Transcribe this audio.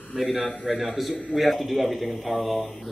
Maybe not right now, because we have to do everything in parallel.